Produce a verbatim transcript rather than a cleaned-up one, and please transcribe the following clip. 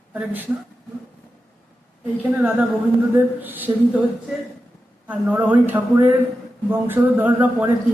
হরে কৃষ্ণ। এইখানে রাধা গোবিন্দদেব সেবিত হচ্ছে, আর নরহরি ঠাকুরের বংশধররা পরে।